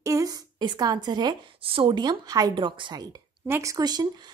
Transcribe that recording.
is, इसका answer है sodium hydroxide. Next question.